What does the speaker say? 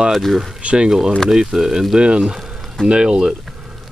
Slide your shingle underneath it and then nail it.